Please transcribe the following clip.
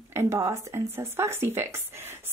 Embossed and says foxyfix.